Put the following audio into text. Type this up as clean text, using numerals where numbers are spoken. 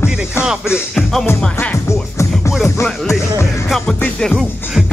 Getting confident, I'm on my hat horse with a blunt lid. Competition who?